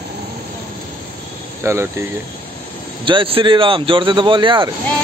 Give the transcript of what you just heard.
चलो ठीक है, जय श्री राम। जोर से तो बोल यार।